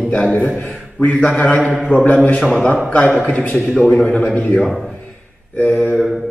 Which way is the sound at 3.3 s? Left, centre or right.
Left.